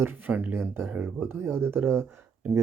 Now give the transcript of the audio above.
Friendly ಅಂತ ಹೇಳ್ಬೋದು. ಯಾವುದೇ ಥರ ನಿಮಗೆ.